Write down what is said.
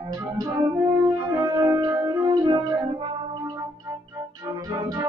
(no speech)